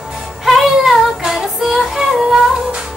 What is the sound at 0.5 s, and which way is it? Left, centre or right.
Music, centre.